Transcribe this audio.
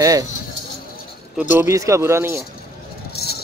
है तो 2.20 का बुरा नहीं है।